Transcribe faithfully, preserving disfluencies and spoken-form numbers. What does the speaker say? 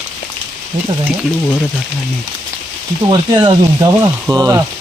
तिकडे वर धरला नाही. तिथं वरती आहे अजून का बघा. होय.